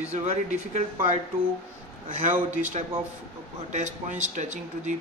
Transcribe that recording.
It's a very difficult part to have this type of test points touching to the